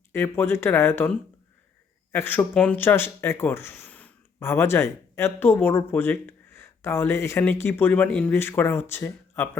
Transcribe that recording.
এই প্রজেক্টের আয়তন 150 একর। ভাবা যায় এত বড় প্রজেক্ট, তাহলে এখানে কি পরিমাণ ইনভেস্ট করা হচ্ছে আপনার।